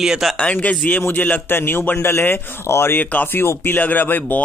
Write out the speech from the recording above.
लिया था। And guys ये मुझे लगता है न्यू बंडल है और ये काफी ओपी लग रहा है भाई, बहुत।